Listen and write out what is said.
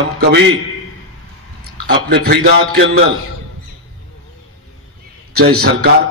हम कभी अपने फरीदाबाद के अंदर चाहे सरकार।